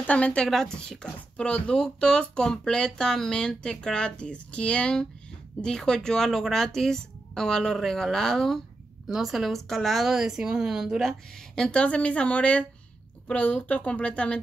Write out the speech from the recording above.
Completamente gratis, chicas. Productos completamente gratis. ¿Quién dijo yo a lo gratis o a lo regalado? No se le busca lado, decimos en Honduras. Entonces, mis amores, productos completamente